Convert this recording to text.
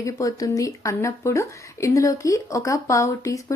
వేగిపోతుంది అన్నప్పుడు ఇందులోకి ఒక పావు టీ స్పూన్.